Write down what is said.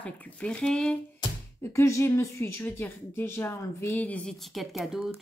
Récupéré, que je me suis, je veux dire, déjà enlevé les étiquettes cadeaux,